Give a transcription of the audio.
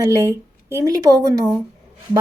അല്ലേ? എമിലി പോകുന്നോ?